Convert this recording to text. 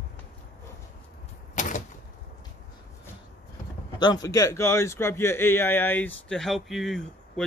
Don't forget guys, grab your EAAs to help you when